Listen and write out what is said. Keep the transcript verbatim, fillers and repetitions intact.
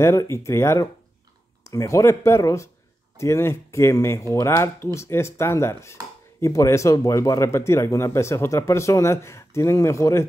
Y criar mejores perros, tienes que mejorar tus estándares. Y por eso vuelvo a repetir, algunas veces otras personas tienen mejores.